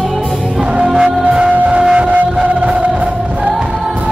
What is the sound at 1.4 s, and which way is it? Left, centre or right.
Music, right.